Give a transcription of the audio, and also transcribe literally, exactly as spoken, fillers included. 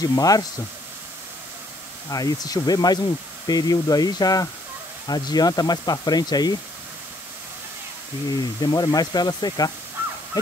De março. Aí se chover mais um período aí, já adianta mais para frente aí. E demora mais para ela secar.